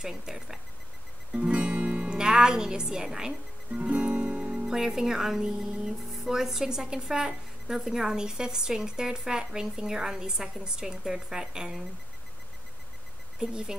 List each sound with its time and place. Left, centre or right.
0.0 s speech: centre
1.3 s music: right
2.0 s a woman's voice: centre
3.7 s music: right
4.6 s speech: centre
13.4 s speech: centre